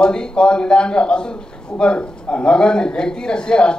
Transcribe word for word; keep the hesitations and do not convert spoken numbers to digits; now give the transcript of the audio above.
अवधि कर निर्धारण र असुल उपर नगर्ने व्यक्ति र सेयर।